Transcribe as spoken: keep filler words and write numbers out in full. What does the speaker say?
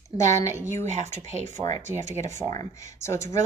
then you have to pay for it. You have to get a form. So it's really